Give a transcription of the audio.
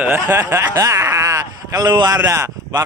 Keluar dah.